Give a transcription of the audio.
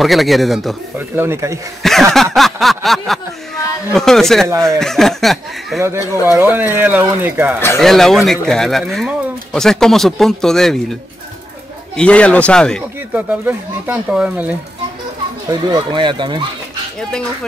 ¿Por qué la quiere tanto? Porque es la única hija. O sea, es la verdad. Solo tengo varones y es la única. Es la única. O sea, es como su punto débil. Y ella lo sabe. Un poquito, tal vez, ni tanto, Emily. Soy duro con ella también. Yo tengo.